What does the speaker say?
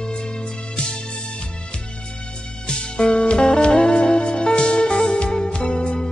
(no speech)